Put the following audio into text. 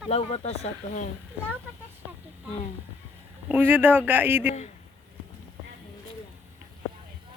লাউ পাতার শাক, হ্যাঁ। লাউ পাতার শাক। হ্যাঁ। ওই যে দেখো গা।